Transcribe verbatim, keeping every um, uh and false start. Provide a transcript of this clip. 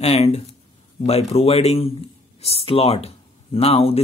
And by providing slot, now this.